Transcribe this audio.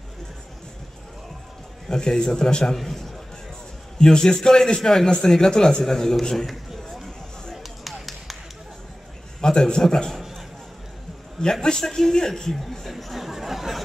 Okej, zapraszam. Już jest kolejny śmiałek na scenie. Gratulacje dla niego, olbrzymie. Mateusz, zapraszam. Jak być takim wielkim?